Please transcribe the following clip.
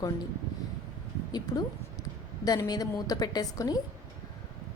ఇప్పుడు దాని మీద మూత పెట్టేసుకుని.